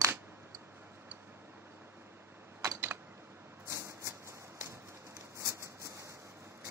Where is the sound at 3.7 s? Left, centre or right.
Right.